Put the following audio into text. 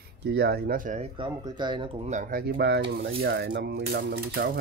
Chiều dài thì nó sẽ có một cái cây nó cũng nặng 2,3 kg nhưng mà nó dài 55 56.